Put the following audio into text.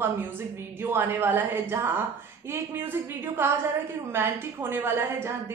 Music video आने वाला है, जहां ये एक म्यूजिक वीडियो कहा जा रहा है कि रोमांटिक होने वाला है, जहां।